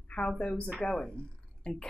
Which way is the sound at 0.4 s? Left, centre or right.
Left.